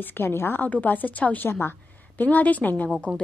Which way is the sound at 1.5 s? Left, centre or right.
Left.